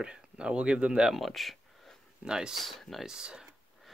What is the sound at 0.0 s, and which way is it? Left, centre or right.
Speech, centre.